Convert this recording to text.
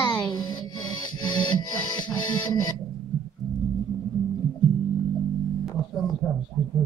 Nós estamos.